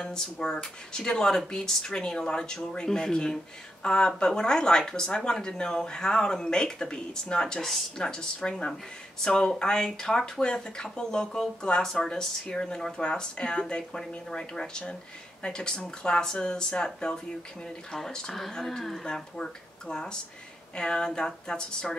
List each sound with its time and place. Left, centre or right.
0.0 s speech: centre